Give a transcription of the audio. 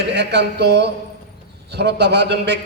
একান্ত শ্রদ্ধাভাজন ব্যক্তি।